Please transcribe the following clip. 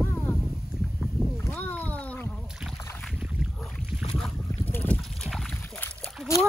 Wow.